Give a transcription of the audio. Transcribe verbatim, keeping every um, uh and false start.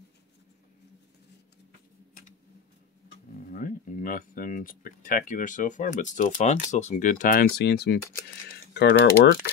All right, nothing spectacular so far, but still fun. Still some good time seeing some card artwork.